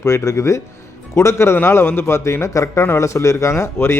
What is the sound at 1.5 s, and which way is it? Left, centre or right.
A man's voice, left.